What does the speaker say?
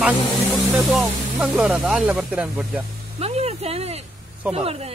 ಮಂಗಳೂರು ಅದ ಅಲ್ಲ ಬರ್ತೀರ ಅನ್ಬಿಡ್ಜ. ಮಂಗಳೂರು. ಸೋಮವಾರ.